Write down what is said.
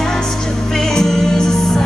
Cast your fears aside.